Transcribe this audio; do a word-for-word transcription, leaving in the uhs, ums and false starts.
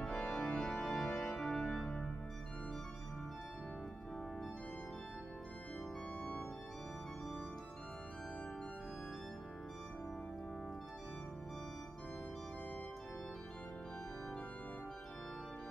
(no speech)